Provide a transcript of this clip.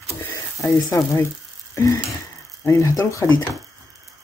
هاي ça va، هاي نهضر وخليتها.